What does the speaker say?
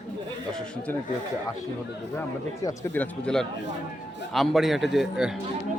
দর্শক শুনছেন, এটি হচ্ছে 80 হলে দেবে। আমরা দেখছি আজকে দিনাজপুর জেলার আমবাড়িহাটে যে।